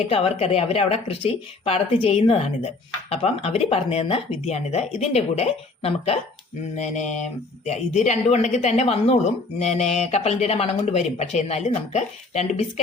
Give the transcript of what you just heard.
അവർക്കറിയാം, അവരവിടെ കൃഷി പാടത്ത് ചെയ്യുന്നതാണിത്. അപ്പം അവർ പറഞ്ഞു തന്ന വിദ്യയാണിത്. ഇതിന്റെ കൂടെ നമുക്ക് പിന്നെ ഇത് രണ്ടും ഉണ്ടെങ്കിൽ തന്നെ വന്നോളും, പിന്നെ കപ്പലണ്ടിയുടെ മണം കൊണ്ട് വരും. പക്ഷേ എന്നാലും നമുക്ക് 2 ബിസ്ക്കറ്റ്.